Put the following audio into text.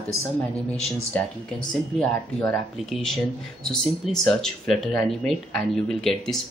Some animations that you can simply add to your application. So simply search Flutter Animate and you will get this.